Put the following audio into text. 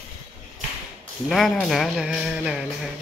ला ला ला ला ला ला।